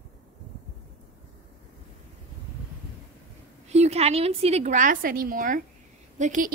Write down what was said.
You can't even see the grass anymore. Look at